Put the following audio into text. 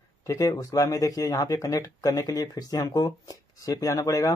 ठीक है। उसके बाद में देखिए यहाँ पे कनेक्ट करने के लिए फिर से हमको सेव पे जाना पड़ेगा।